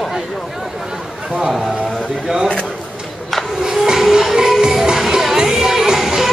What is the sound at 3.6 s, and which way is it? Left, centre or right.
Music, centre.